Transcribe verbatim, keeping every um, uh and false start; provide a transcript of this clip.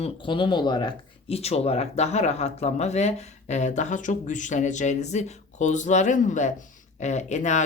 Konum olarak, iç olarak daha rahatlama ve e, daha çok güçleneceğinizi, kozların ve e, enerji.